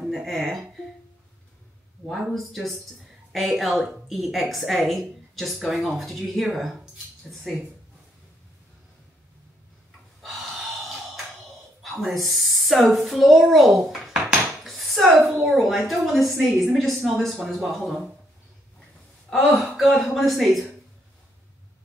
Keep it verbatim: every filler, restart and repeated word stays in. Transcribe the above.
In the air. Why was just A L E X A just going off? Did you hear her? Let's see. Oh, that one is so floral. So floral. I don't want to sneeze. Let me just smell this one as well. Hold on. Oh God, I want to sneeze.